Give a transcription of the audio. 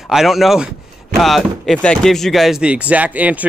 I don't know if that gives you guys the exact answer.